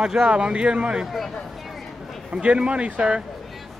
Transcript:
My job. I'm getting money. I'm getting money, sir.